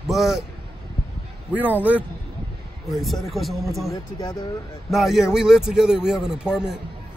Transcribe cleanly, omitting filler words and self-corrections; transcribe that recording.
But we don't live. Wait, say the question one more time. Live together? Nah, yeah, we live together. We have an apartment.